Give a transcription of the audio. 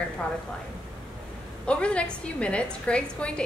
Product line. Over the next few minutes, Greg's going to